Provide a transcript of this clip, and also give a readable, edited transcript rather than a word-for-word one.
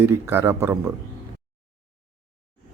Karaparamba.